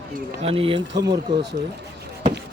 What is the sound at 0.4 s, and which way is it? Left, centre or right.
Speech, right.